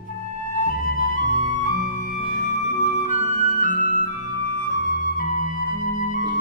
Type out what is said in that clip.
(no speech)